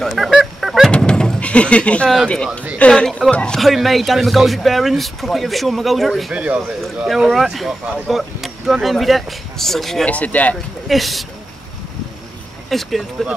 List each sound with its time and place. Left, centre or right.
0.0 s music: centre
0.9 s a sound: centre
2.2 s speech: centre
3.5 s speech: centre
6.3 s speech: centre
7.1 s speech: centre
10.0 s speech: centre
10.9 s speech: centre
12.6 s speech: centre